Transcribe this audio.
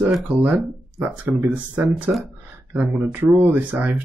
Circle then, that's going to be the centre, and I'm going to draw this out.